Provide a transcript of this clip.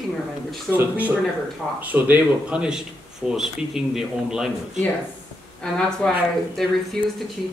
Their language. So we were never taught. So they were punished for speaking their own language. Yes, and that's why they refused to teach.